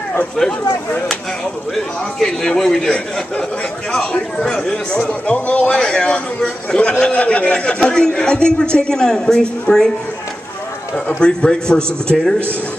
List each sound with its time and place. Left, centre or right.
2.1 s a man's voice: centre
11.1 s a man's voice: centre